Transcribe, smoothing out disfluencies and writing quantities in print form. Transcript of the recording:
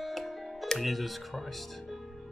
Jesus Christ.